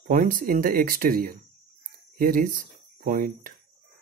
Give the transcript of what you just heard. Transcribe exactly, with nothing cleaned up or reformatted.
Points in the exterior. Here is point.